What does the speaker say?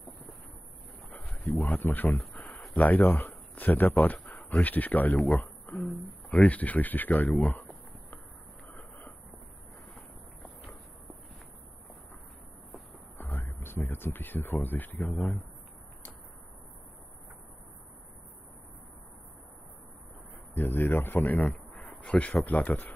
Die Uhr hat man schon leider zerdeppert. Richtig geile Uhr. Richtig, richtig geile Uhr. Hier müssen wir jetzt ein bisschen vorsichtiger sein. Hier seht ihr von innen frisch verplattert.